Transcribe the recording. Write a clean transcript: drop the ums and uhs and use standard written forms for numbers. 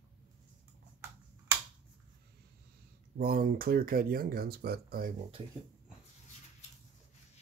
Wrong clear-cut Young Guns, but I will take it.